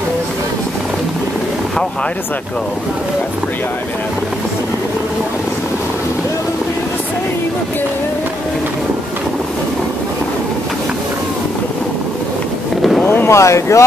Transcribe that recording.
How high does that go? That's pretty high, man. Never be the same again. Oh my god.